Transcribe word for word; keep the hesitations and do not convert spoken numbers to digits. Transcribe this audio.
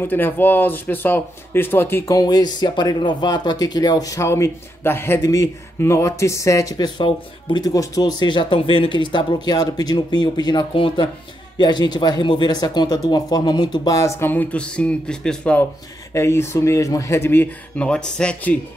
Muito nervosos, pessoal. Eu estou aqui com esse aparelho novato aqui, que ele é o Xiaomi da Redmi Note sete, pessoal. Bonito e gostoso, vocês já estão vendo que ele está bloqueado, pedindo PIN ou pedindo a conta. E a gente vai remover essa conta de uma forma muito básica, muito simples, pessoal. É isso mesmo, Redmi Note sete.